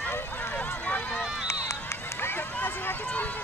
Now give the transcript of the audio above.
8, 9, 10, 11. Because you have to tell me.